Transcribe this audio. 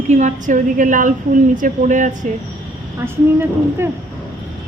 কি মারছে ওইদিকে, লাল ফুল নিচে পড়ে আছে, আসেনি না তুলতে।